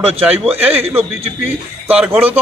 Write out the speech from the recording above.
চাইবো। এই হলো বিজেপি, তার গণতন্ত্র।